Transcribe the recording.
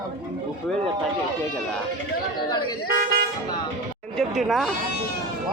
30,000 చెప్తా అంటే ఎక్కువే కదా. ఎంత చెప్తున్నా?